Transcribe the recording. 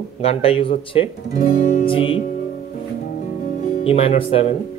গানটা ইউজ হচ্ছে G, E minor 7।